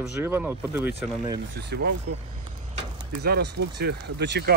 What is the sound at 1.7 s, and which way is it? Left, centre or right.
Speech, right.